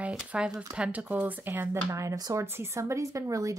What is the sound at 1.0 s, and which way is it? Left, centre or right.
Speech, right.